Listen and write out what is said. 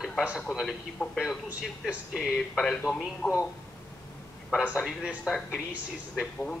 Que pasa con el equipo, pero ¿tú sientes que para el domingo, para salir de esta crisis de puntos,